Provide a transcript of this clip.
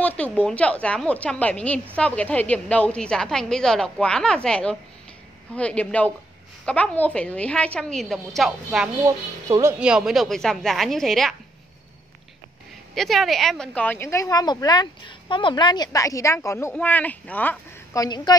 Mua từ 4 chậu giá 170.000. So với cái thời điểm đầu thì giá thành bây giờ là quá là rẻ rồi. Thời điểm đầu các bác mua phải dưới 200.000 đồng một chậu và mua số lượng nhiều mới được phải giảm giá như thế đấy ạ. Tiếp theo thì em vẫn có những cây hoa mộc lan. Hoa mộc lan hiện tại thì đang có nụ hoa này. Đó, có những cây.